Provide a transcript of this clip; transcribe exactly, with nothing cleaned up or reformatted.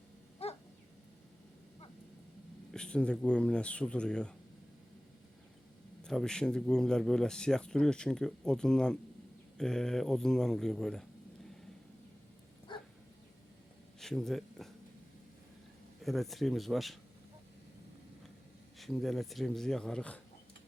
Üstünde güğümle su duruyor. Tabii şimdi güğümler böyle siyah duruyor çünkü odundan e, odundan oluyor böyle. Şimdi elektriğimiz var. Şimdi elektriğimizi yakarık.